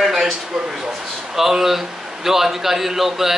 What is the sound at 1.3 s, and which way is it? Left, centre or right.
A man's voice, centre.